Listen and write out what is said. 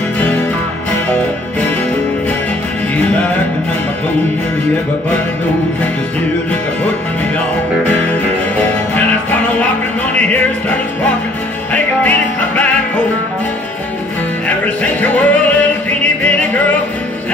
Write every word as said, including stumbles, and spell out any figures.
Keep packing up my clothes, nearly everybody knows, and you still just put me on. And I started walking, gonna hear started squawking, begging me to come back home. Ever since you were a little teeny bitty girl.